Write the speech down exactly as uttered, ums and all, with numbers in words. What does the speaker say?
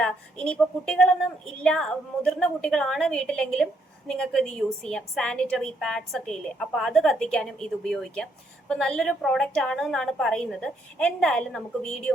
ഇനിയിപ്പോൾ കുട്ടികളൊന്നും ഇല്ല, മുതിർന്ന കുട്ടികളാണ് വീട്ടിലെങ്കിലും നിങ്ങൾക്ക് ഇത് യൂസ് ചെയ്യാം. സാനിറ്ററി പാഡ്സ് ഒക്കെ ഇല്ലേ, അപ്പോൾ അത് കത്തിക്കാനും ഇത് ഉപയോഗിക്കാം. അപ്പോൾ നല്ലൊരു പ്രോഡക്റ്റ് ആണ് എന്നാണ് പറയുന്നത്. എന്തായാലും നമുക്ക് വീഡിയോ.